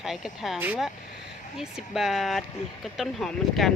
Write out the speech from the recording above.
ขายกระถางละ 20 บาท นี่ก็ต้นหอมเหมือนกัน